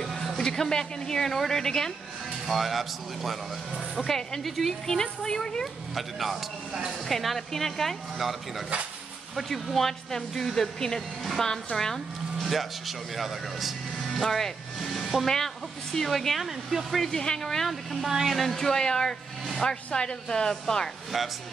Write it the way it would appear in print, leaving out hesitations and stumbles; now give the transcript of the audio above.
Would you come back in here and order it again? I absolutely plan on it. Okay, and did you eat peanuts while you were here? I did not. Okay, not a peanut guy? Not a peanut guy. But you've watched them do the peanut bombs around? Yeah, she showed me how that goes. All right. Well, Matt, hope to see you again, and feel free if you hang around to come by and enjoy our side of the bar. Absolutely.